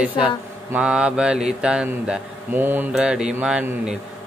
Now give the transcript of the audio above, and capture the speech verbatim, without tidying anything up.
மாபலி தந்த மூன்றடி மண்ணில்.